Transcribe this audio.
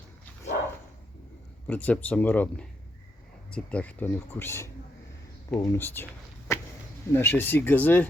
Прицеп саморобний. Це так, хто не в курсі повністю. На шасі газель.